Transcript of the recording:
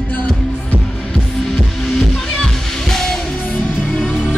Kom igen!